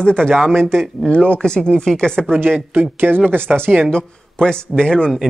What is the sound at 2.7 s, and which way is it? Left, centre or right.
Speech, right.